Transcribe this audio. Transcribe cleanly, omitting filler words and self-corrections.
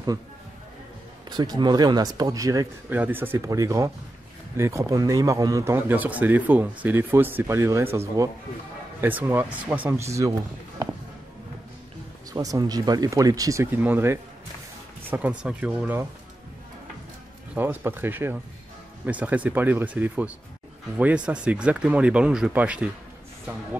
Pour ceux qui demanderaient, on a Sport Direct. Regardez, ça c'est pour les grands. Les crampons de Neymar en montante. Bien sûr, c'est les faux, hein. C'est les fausses, c'est pas les vrais, ça se voit. Elles sont à 70 euros. 70 balles. Et pour les petits, ceux qui demanderaient, 55 euros là. Ça va, c'est pas très cher, hein. Mais ça, après, c'est pas les vrais, c'est les fausses. Vous voyez, ça, c'est exactement les ballons que je veux pas acheter. C'est un gros.